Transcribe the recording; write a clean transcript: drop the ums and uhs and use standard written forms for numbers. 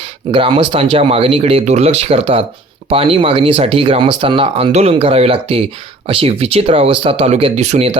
ग्रामस्थांच्या मागणीकडे दुर्लक्ष करतात. पाणी मागणीसाठी ग्रामस्थांना आंदोलन करावे लागते, अशी विचित्र अवस्था तालुक्यात दिसून येत.